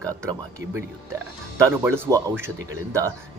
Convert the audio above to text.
ಗಾತ್ರವಾಗಿ ಬೆಳೆಯುತ್ತೆ. ತಾನು ಬಳಸುವ ಔಷಧಿಗಳಿಂದ.